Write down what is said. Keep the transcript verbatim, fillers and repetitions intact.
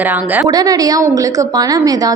உடனடியாக உங்களுக்கு பணம் ஏதாவது.